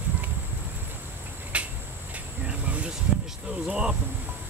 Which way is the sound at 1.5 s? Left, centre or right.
Right.